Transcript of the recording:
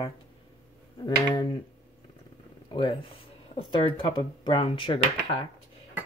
And then with a third cup of brown sugar packed.